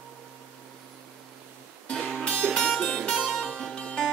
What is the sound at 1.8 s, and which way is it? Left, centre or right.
Music, centre.